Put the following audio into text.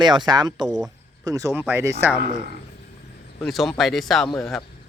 แล้วสามตัวเพิ่งสมไปได้20 มื้อ เพิ่งสมไปได้20 มื้อครับ